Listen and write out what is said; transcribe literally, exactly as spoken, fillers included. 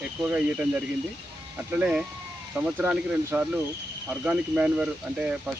ఎక్కువగా ఇవ్వటం జరిగింది. అట్లనే సంవత్సరానికి రెండుసార్లు ఆర్గానిక్ మాన్యూర్ అంటే పశు.